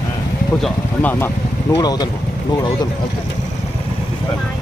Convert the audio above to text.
కొంచెం అమ్మా అమ్మా, నువ్వు కూడా అవతల పో, నువ్వు కూడా అవతల పో.